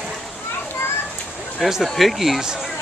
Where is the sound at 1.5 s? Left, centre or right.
Centre.